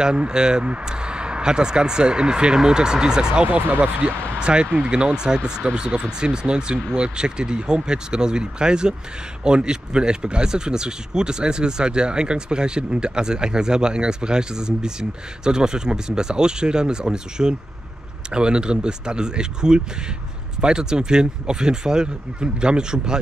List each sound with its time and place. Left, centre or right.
0.0 s speech: right
3.4 s speech: right
4.0 s speech: right